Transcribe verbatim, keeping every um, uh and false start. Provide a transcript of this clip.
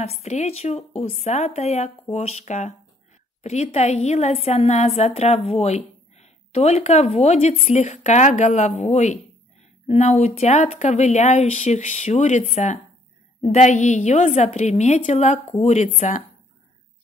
Навстречу усатая кошка. Притаилась она за травой, только водит слегка головой. На утят ковыляющих щурится, да ее заприметила курица.